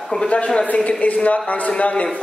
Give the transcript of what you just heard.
Computational thinking is not a synonym.